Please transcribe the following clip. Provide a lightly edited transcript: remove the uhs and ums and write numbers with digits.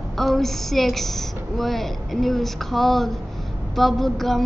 06, and it was called Bubblegum.